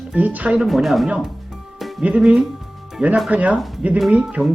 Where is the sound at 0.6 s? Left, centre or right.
Centre.